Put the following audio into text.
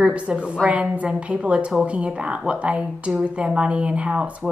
Groups of friends, and people are talking about what they do with their money and how it's